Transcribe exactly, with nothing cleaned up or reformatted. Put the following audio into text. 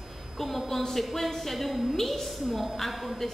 Como consecuencia de un mismo acontecimiento.